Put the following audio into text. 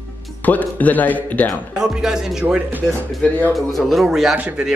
Put the knife down. I hope you guys enjoyed this video. It was a little reaction video.